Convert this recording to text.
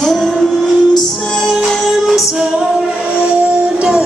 And sands.